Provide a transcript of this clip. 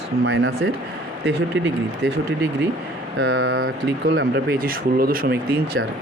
মাইনাসের 63 degree, 63 degree click করলে আমরা পেয়েছি 16.34।